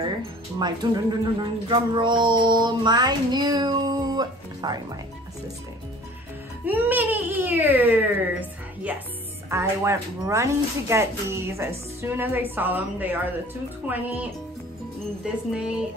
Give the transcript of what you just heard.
My drum roll, my new, sorry, my assistant, mini ears. Yes, I went running to get these as soon as I saw them. They are the 220 Disney.